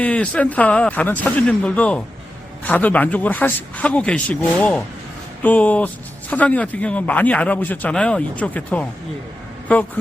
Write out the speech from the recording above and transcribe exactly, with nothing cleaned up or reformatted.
센터 다른 차주님들도 다들 만족을 하시, 하고 계시고 또 사장님 같은 경우는 많이 알아보셨잖아요. 이쪽 계통. 예. 그, 그.